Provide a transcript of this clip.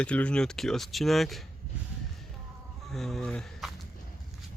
Taki luźniutki odcinek.